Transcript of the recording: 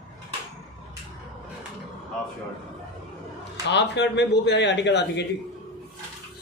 Half shirt. Half shirt में बहुत प्यारे आर्टिकल आ चुके जी।